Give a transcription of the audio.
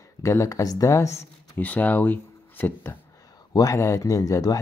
قال لك أسداس يساوي 6، 1 على 2 زائد 1.